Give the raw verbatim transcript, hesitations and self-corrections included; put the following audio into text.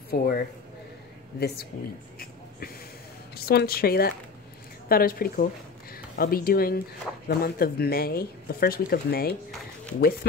For this week. Just wanted to show you that. Thought it was pretty cool. I'll be doing the month of May, the first week of May, with